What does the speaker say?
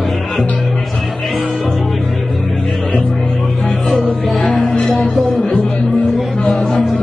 Full of band, I've got a.